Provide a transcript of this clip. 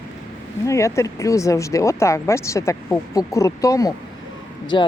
Ну, я терплю завжди. Отак, бачите, ще так по крутому.